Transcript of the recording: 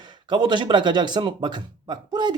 Kabotajı bırakacaksın. Bakın. Bak buraya.